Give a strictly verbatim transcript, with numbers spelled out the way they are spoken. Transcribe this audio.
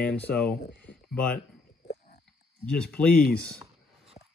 So, but just please.